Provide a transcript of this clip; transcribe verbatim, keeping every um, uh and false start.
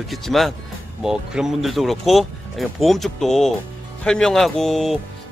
그렇겠지만 뭐 그런 분들도 그렇고 아니면 보험 쪽도 설명하고.